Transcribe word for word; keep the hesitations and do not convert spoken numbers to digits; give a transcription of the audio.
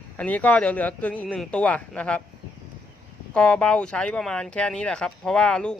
อันนี้ก็เดี๋ยวเหลือกลึงอีกหนึ่งตัวนะครับ ก็เบ้าใช้ประมาณแค่นี้แหละครับ เพราะว่าลูก